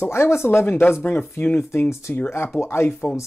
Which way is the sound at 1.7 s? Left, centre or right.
Left.